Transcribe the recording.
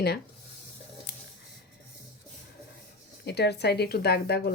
না, এটার সাইডে একটু দাগ দাগও।